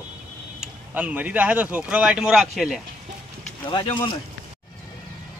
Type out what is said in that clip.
અને મરી જાય તો છોકરો વાઈટમાં રાખશે. લે, જવા દો મને.